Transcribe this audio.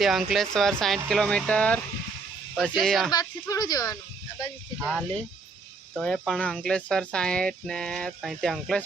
Ankleshwar 60 kilometre, પછી બાજુથી થોડું જવાનું, આ બાજુથી. હાલી તો એ પણ અંકલેશ્વર 60 ને ત્યાંથી અંકલેશ્વર.